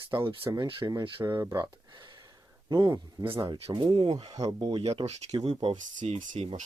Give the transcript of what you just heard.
Стали все менше і менше брати. Ну, не знаю чому, бо я трошечки випав з цієї всієї.